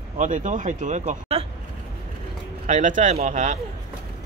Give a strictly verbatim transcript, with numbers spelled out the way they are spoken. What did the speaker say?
我哋都係做一個，係啦，真係望下。